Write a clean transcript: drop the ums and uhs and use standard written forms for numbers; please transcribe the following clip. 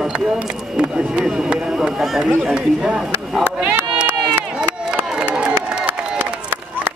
Inclusive superando al catarí Al-Tiyah. Ahora.